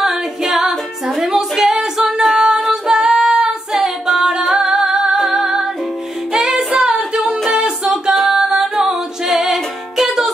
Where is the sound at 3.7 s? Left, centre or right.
Centre.